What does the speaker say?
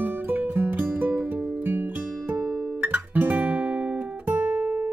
(no speech)